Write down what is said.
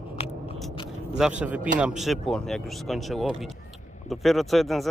Zawsze wypinam przypłon, jak już skończę łowić. Dopiero co jeden